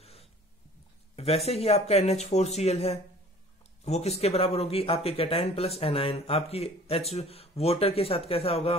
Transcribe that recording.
वैसे ही आपका NH4Cl है, वो किसके बराबर होगी? आपके cation plus anion. आपकी H water के साथ कैसा होगा?